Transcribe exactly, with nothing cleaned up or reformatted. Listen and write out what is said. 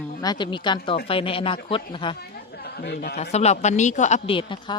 น่าจะมีการต่อไฟในอนาคตนะคะ นี่นะคะสำหรับวันนี้ก็อัปเดตนะคะ